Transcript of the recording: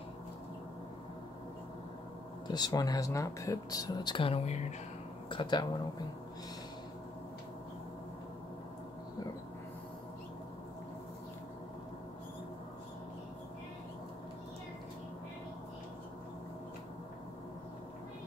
This one has not pipped, so that's kind of weird. Cut that one open. So.